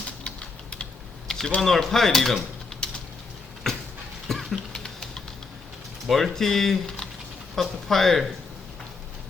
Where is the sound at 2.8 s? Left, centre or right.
Centre.